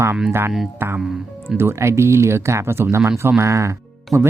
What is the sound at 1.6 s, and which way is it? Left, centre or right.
Speech, right.